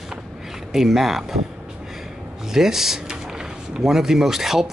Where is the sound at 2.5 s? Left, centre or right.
Centre.